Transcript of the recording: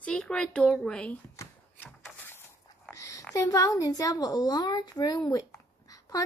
Secret doorway. Sam found himself a large room with